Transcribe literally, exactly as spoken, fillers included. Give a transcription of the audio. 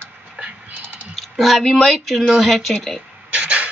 Nej, vi må ikke blive noget hack i dag.